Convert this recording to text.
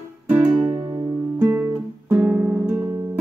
(no speech)